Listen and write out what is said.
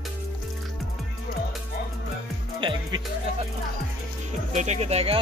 এটাকে দেখা।